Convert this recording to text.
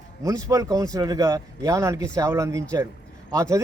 Municipal కౌన్సిలర్గా యానానికి సేవలు అందించారు. ఆ.